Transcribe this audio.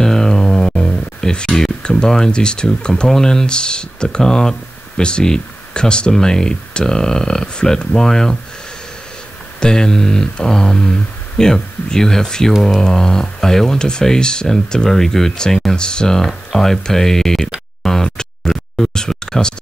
So if you combine these two components, the card with the custom-made flat wire, then yeah, you have your I/O interface. And the very good thing is I paid around 100 euros with custom.